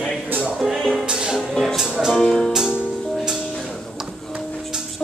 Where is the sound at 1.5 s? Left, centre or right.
Centre.